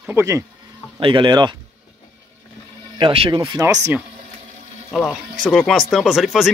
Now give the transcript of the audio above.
Um pouquinho. Aí, galera, ó. Ela chega no final assim, ó. Olha lá, ó. Você colocou umas tampas ali pra fazer.